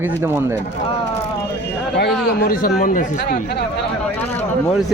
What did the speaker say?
কেজিতে মন দেন? কয় কেজি মরিচের মন দিছিস তুই? মরিচ।